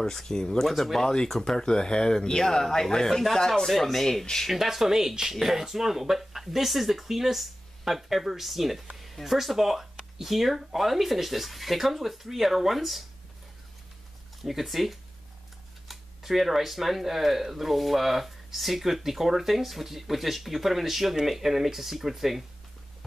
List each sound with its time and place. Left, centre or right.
0.0 s speech: centre
3.6 s speech: centre
4.5 s speech: centre
14.4 s speech: centre